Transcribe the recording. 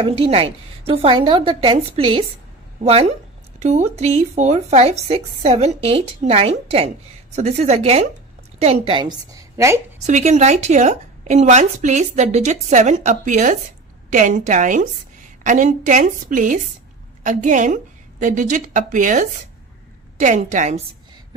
79. To find out the tens place, 1, 2, 3, 4, 5, 6, 7, 8, 9, 10. So this is again 10 times, right? So we can write here, in ones place the digit 7 appears 10 times, and in tens place again the digit appears 10 times.